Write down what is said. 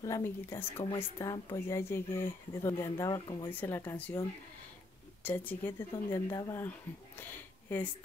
Hola amiguitas, ¿cómo están? Pues ya llegué de donde andaba, como dice la canción. Ya llegué de donde andaba.